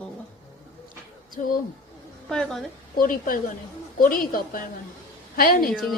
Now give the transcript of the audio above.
저거 빨가네? 꼬리 빨가네. 꼬리가 빨가네. 하얀애 지금.